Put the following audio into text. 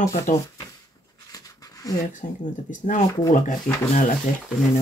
On kato 90 pistettä. Nämä on kuulakärkikynällä tehty, niin ne.